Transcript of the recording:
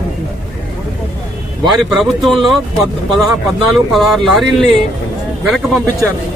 వారి ప్రభుత్వంలో 14, 16 లారీల్ని వెనక్కి పంపించారు.